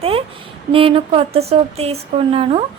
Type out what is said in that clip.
నేను కొత్త సోప్ తీసుకున్నాను.